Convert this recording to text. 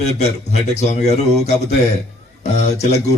చెప్పారు హైటెక్ స్వామి గారు. కాకపోతే చిలకూరు.